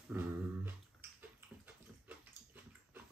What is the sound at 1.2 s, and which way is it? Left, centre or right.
Bathtub, centre.